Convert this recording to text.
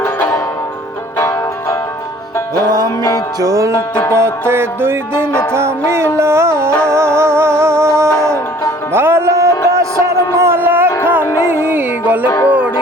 ও আমি চলতি পথে দুই দিন থামিলাম, ভালোবাসার মালা খানি গলে পড়ি।